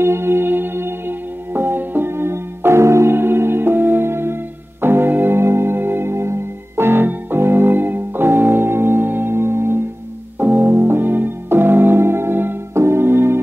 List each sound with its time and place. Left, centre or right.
0.0 s music: right
10.4 s music: right
10.7 s music: right